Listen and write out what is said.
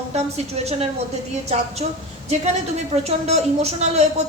Term সিচুয়েশনের মধ্যে দিয়ে যাচ্ছ, যেখানে তুমি প্রচণ্ড ইমোশনাল হয়ে।